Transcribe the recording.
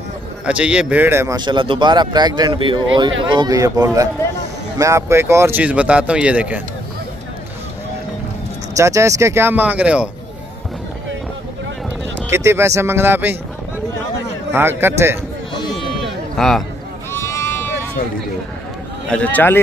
अच्छा, ये भेड़ है माशाल्लाह, दोबारा प्रेग्नेंट भी हो गई है बोल रहा है। मैं आपको एक और चीज़ बताता हूँ, ये देखें। चाचा, इसके क्या मांग रहे हो? कितने पैसे मंगदा भी? हाँ, कट्ठे। हाँ, अच्छा, 40।